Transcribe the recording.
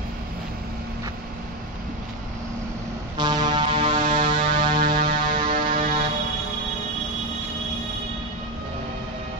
(no speech)